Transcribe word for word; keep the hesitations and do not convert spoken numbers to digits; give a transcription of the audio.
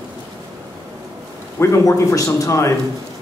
We've been working for some time.